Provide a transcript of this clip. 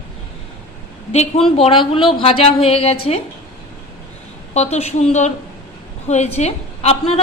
দেখুন বড়াগুলো ভাজা হয়ে গেছে, কত সুন্দর হয়েছে। আপনারা।